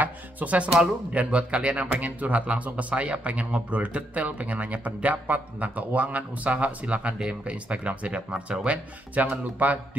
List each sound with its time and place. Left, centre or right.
0.0 s speech: right